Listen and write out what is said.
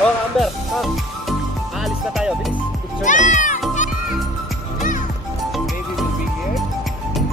Oh, Amber, come. Aalis na tayo. Bilis. Picture na. Baby will be here.